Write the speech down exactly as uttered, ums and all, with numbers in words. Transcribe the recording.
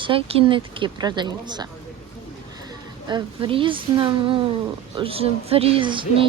Всякі нитки продаються. Е, В різному, в різній.